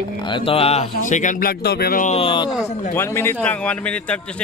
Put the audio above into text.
Ito ah, second vlog to pero 1 minute lang, 1 minute 30.